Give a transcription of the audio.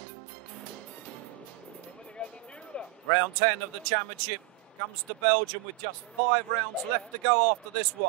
Round 10 of the championship comes to Belgium with just 5 rounds left to go after this one.